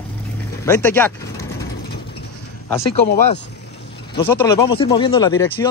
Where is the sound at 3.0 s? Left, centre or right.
Left.